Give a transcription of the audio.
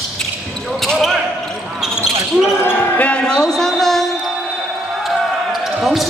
两投3分，同时。